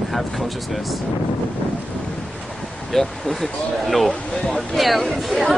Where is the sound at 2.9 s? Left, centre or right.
Centre.